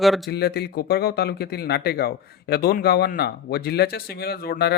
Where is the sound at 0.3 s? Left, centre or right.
Left.